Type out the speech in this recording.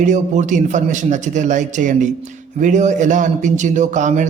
Video పూర్తి information నచ్చితే like చేయండి. వీడియో ఎలా అనిపించిందో కామెంట్.